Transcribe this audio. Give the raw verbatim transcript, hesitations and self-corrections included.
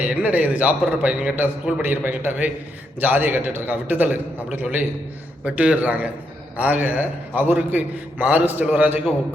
என்னடா இது, சாப்பிட்ற பையன்கிட்ட, ஸ்கூல் படிக்கிற பையன்கிட்ட போய் ஜாதியை கட்டுட்டு இருக்கா, விட்டுத்தள்ளு அப்படின்னு சொல்லி விட்டுடுறாங்க. ஆக அவருக்கு மாரி செல்வராஜுக்கு.